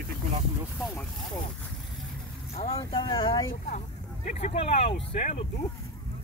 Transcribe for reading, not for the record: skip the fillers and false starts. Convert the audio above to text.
Tem que ir lá comer os pão, mas Olha lá onde tá minha raiz. Quem que ficou lá? O Celo, Du?